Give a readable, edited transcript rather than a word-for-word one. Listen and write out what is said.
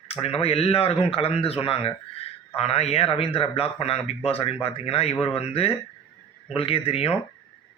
அப்படின்ற மாதிரி எல்லாருக்கும் கலந்து சொன்னாங்க. ஆனால் ஏன் ரவீந்திர பிளாக் பண்ணாங்க பிக் பாஸ் அப்படின்னு பார்த்தீங்கன்னா, இவர் வந்து உங்களுக்கே தெரியும்.